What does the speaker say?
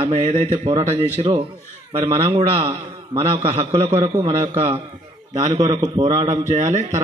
ఆమె ఏదైతే పోరాటం చేసిరో మరి మనం కూడా మన యొక్క హక్కుల కొరకు, మన యొక్క దాని కొరకు పోరాటం చేయాలి.